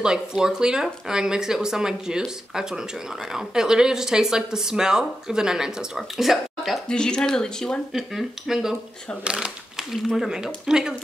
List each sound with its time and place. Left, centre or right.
0.0 s speech: centre
6.9 s speech: centre
7.9 s speech: centre
9.2 s speech: centre
9.8 s speech: centre